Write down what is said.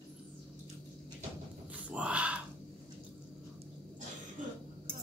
Wah.